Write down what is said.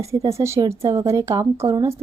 व्यवस्थित असं शेडचं वगैरे काम करूनच.